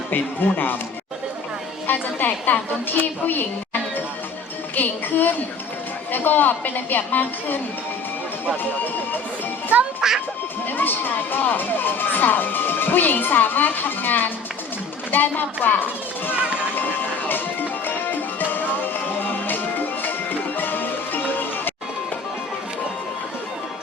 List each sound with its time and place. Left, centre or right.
0.1 s speech: left
1.9 s a woman's voice: left
4.7 s a woman's voice: left
8.6 s speech: left
9.7 s speech: right
10.7 s speech: left
16.7 s music: left